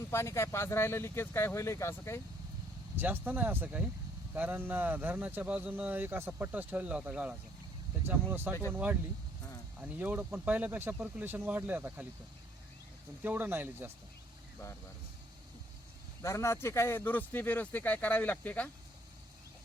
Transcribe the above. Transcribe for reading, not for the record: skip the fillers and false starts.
पाणी काय पाझरायला लिकेज काय होईल का असं काही? जास्त नाही असं काही, कारण धरणाच्या बाजूनं एक असा पट्टाच ठेवलेला होता गाळाचा, त्याच्यामुळं साठवण वाढली. आणि एवढं पण पहिल्यापेक्षा पर्क्युलेशन वाढलंय आता खाली, पण पण तेवढं नाही जास्त. बर बर बर. धरणाची काय दुरुस्ती बिरुस्ती काय करावी लागते का?